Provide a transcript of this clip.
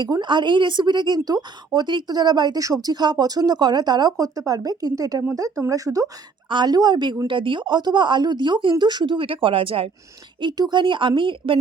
বেগুন। আর এই রেসিপিটা কিন্তু অতিরিক্ত যারা বাড়িতে সবজি খাওয়া পছন্দ করে তারাও করতে পারবে, কিন্তু এটার মধ্যে তোমরা শুধু আলু আর বেগুনটা দিও, অথবা আলু দিয়েও কিন্তু শুধু এটা করা যায়। একটুখানি আমি।